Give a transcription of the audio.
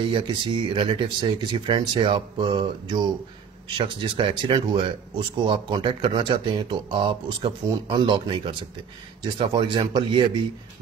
या किसी रिलेटिव से, किसी फ्रेंड से आप जो शख्स जिसका एक्सीडेंट हुआ है उसको आप कांटेक्ट करना चाहते हैं तो आप उसका फ़ोन अनलॉक नहीं कर सकते। जिस तरह फॉर एग्जांपल ये अभी।